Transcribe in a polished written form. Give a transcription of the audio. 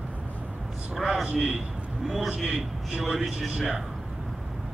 Справжній, мужній чоловічий шлях.